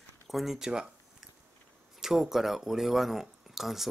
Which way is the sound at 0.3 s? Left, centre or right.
Centre.